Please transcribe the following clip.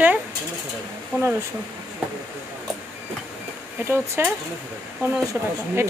1500। এটা হচ্ছে 1500 টাকা।